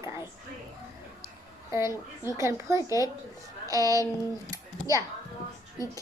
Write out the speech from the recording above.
Guy. And you can put it, and yeah, you.